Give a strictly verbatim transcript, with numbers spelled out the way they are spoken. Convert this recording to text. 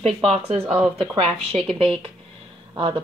Big boxes of the Kraft Shake and Bake, uh, the